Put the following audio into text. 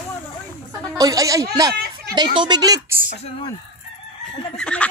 Oy, ay, ay, na. Day tubig leaks. Asa naman?